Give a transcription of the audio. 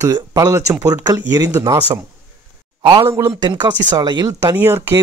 பல லட்சம் பொருட்கள் எரிந்து நாசம். ஆலங்குளம் தென்காசி சாலையில் தனியார்.